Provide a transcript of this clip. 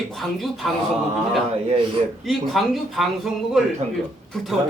광주 방송국입니다. 아, 예, 예. 이 광주 방송국을 불탄 거. 불태웠.